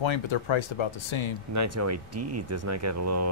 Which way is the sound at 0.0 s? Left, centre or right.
Left.